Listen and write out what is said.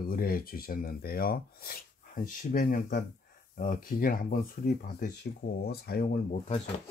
의뢰해 주셨는데요. 한 10여 년간 기계를 한번 수리 받으시고 사용을 못 하셨.